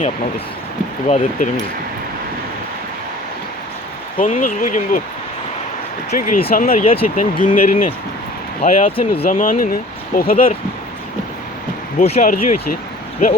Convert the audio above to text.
Yapmalıyız ibadetlerimizi. Konumuz bugün bu. Çünkü insanlar gerçekten günlerini, hayatını, zamanını o kadar boşa harcıyor ki ve